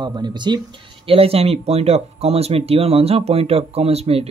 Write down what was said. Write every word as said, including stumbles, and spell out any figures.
भनेपछि यसलाई चाहिँ हामी point of commencement T one भन्छौँ, point of commencement.